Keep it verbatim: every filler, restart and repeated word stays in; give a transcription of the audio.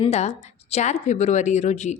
यंदा चार फेब्रुवारी रोजी.